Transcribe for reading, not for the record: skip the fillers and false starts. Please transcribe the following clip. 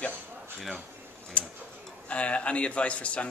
You know. Yeah. Any advice for stand